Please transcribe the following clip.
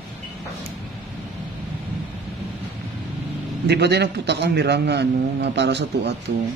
Di ba din nagputak ang mira nga ano nga para sa tuwa to?